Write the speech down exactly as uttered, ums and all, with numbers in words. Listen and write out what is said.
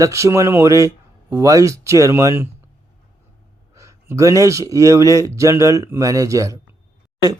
Laxman More, vice chairman. Ganesh Yewale, general manager.